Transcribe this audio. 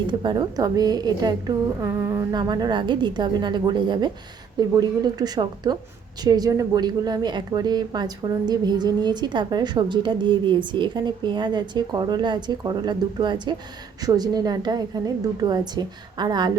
দিতে পারো, তবে এটা একটু নামানোর আগে দিতে হবে, নাহলে গলে যাবে। এই বড়িগুলো একটু শক্ত, সেই জন্য বড়িগুলো আমি একবারে পাঁচ ফোড়ন দিয়ে ভেজে নিয়েছি, তারপরে সবজিটা দিয়ে দিয়েছি। এখানে পেঁয়াজ আছে, করলা আছে, করলা দুটো আছে, সজনে ডাঁটা এখানে দুটো আছে, আর আলু।